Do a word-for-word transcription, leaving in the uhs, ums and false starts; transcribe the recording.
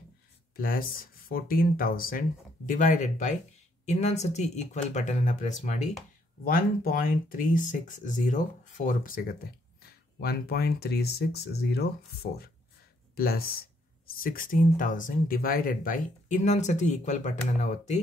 plus fourteen thousand divided by ಇನ್ನೊಂದು ಸತಿ equal ಬಟನನ್ನು press ಮಾಡಿ one point three six zero four ಸಿಗುತ್ತೆ one point three six zero four plus sixteen thousand divided by ಇನ್ನೊಂದು ಸತಿ equal ಬಟನನ್ನು ಒತ್ತಿ.